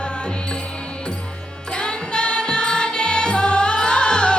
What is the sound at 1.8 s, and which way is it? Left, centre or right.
Music, left.